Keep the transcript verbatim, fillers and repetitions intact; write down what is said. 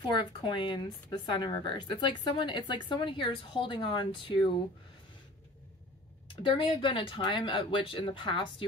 Four of Coins, the Sun in reverse. It's like someone, it's like someone here is holding on to, there may have been a time at which in the past you